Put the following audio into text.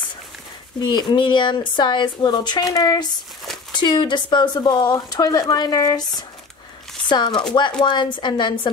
The medium size little trainers, two disposable toilet liners, some wet ones, and then some